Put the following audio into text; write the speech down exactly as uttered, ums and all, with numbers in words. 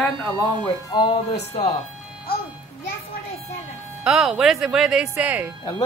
Along with all this stuff. Oh, that's what they said. Oh, what is it? What did they say? And look.